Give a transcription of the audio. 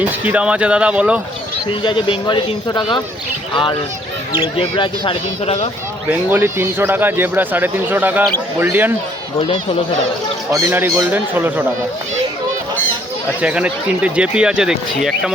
Finch কী দাম আছে দাদা বলো? ফিঞ্চ আছে বেঙ্গলি 300 টাকা, আর জেব্রা আছে 350 টাকা। বেঙ্গলি 300 টাকা, জেব্রা 350 টাকা, গোল্ডিয়ান? গোল্ডেন 1600 টাকা। অর্ডিনারি গোল্ডেন 1600 টাকা। আচ্ছা, এখানে তিনটে জেপি আছে দেখছি, একটা।